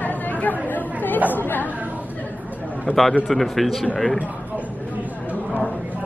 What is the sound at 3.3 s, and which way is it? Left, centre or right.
Speech, centre.